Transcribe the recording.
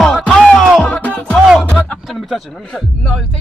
Oh! Oh! Let me touch it. Let me touch it. No, you.